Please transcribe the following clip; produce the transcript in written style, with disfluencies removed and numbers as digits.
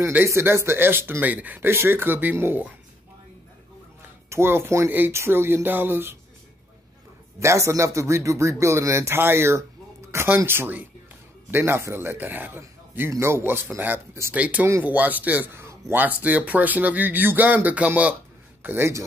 They said that's the estimated. They said it could be more. $12.8 trillion. That's enough to rebuild an entire country. They're not finna let that happen. You know what's finna happen. Stay tuned for watch this. Watch the oppression of Uganda come up. Because they just